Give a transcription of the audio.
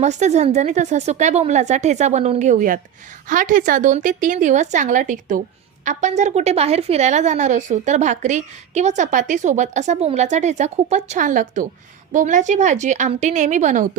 मस्त झणझणीत असा सुक्या बोंबलाचा ठेचा बनवून घेऊयात. हा ठेचा 2 ते 3 दिवस चांगला टिकतो. आपण जर कुठे बाहेर फिरायला जाणार असू तर भाकरी किंवा चपातीसोबत असा बोंबलाचा ठेचा खूपच छान लागतो. बोंबलाची भाजी आमटी नेहमी बनवतो.